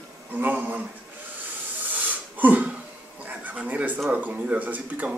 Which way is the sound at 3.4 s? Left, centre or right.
Centre.